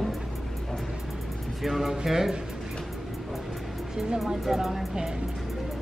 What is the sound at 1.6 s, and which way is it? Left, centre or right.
Speech, centre.